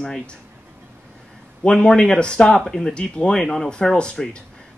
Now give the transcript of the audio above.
Night. One morning at a stop in the deep loin on O'Farrell Street,